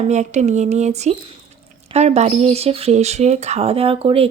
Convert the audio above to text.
আমি একটা নিয়ে নিয়েছি। আর বাড়ি এসে ফ্রেশ হয়ে খাওয়া দাওয়া করে।